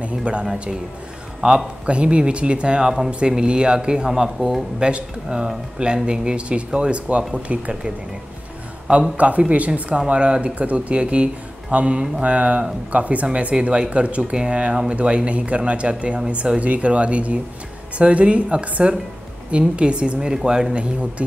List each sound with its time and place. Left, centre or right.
0.0 s a sound: right
1.4 s speech: right
4.1 s speech: centre
4.7 s speech: right
9.1 s speech: right
14.3 s speech: right